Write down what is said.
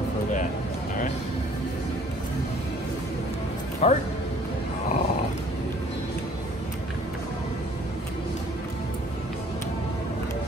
For that. All right. Heart. Oh.